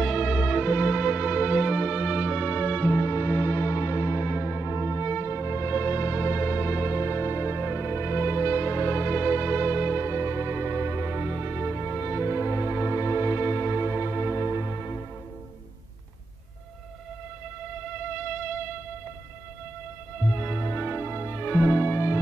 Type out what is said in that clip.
(no speech)